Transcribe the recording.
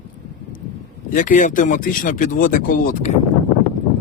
який автоматично підводить колодки.